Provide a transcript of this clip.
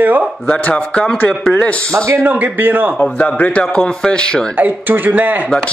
That have come to a place of the greater confession that